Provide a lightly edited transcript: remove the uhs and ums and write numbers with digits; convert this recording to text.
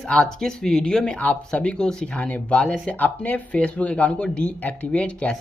आज की इस वीडियो में आप सभी को सिखाने वाले से अपने फेसबुक अकाउंट को डीएक्टिवेट कैसे।